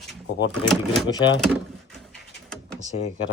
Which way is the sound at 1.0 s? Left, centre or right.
Centre.